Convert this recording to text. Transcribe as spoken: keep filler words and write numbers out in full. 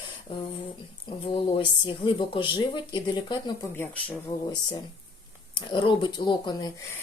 в волоссі, глибоко живить і делікатно пом'якшує волосся. Робить локони.